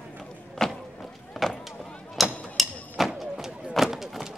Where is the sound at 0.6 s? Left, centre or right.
Centre.